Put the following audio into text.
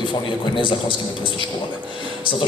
Оние кои незаконски не прислушкувале. Затоа